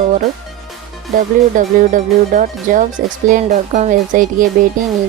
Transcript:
www.jobsexplained.com ವೆಬ್ಸೈಟ್ಗೆ ಭೇಟಿ ನೀಡಿ.